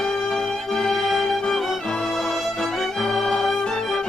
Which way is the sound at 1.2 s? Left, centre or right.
Left.